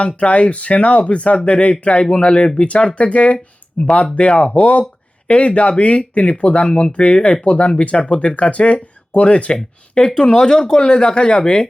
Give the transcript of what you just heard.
সেনা অফিসারদের এই ট্রাইব্যুনালের বিচার থেকে বাদ দেয়া হোক, এই দাবি তিনি প্রধান বিচারপতির কাছে করেছেন। একটু নজর করলে দেখা যাবে।